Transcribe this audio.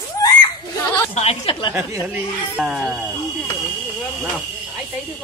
Happy Holi.